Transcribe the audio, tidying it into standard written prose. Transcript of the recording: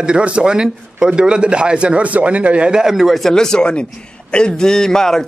Hor soconin oo dowladda dhexe aysan hor soconin oo hay-adaha amnigu aysan la soconin ciddii maaragta.